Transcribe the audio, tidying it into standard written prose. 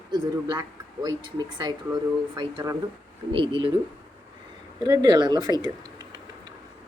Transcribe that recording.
ഇതൊരു black white mix ആയിട്ടുള്ളൊരു ഫൈറ്ററുണ്ട്. പിന്നെ ഇതിലൊരു റെഡ് കളറിലെ ഫൈറ്റർ.